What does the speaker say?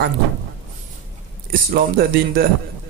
Anhu. Islomda, dinda.